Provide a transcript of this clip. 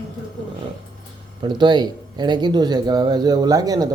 પણ તોય એણે કીધું છે કે હવે જો એવું લાગે ને તો.